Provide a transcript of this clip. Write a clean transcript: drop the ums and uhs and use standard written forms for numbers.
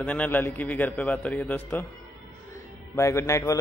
देना। लाली की भी घर पे बात हो रही है दोस्तों। Bye, good night बोलो।